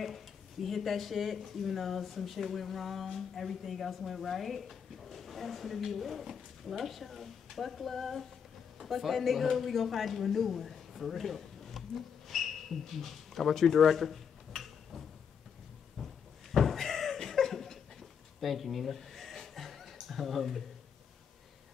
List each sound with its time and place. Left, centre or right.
0.0 s speech: centre
12.3 s a sound: centre
18.4 s chuckle: centre